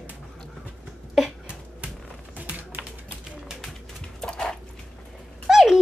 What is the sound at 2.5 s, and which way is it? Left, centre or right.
Typing, right.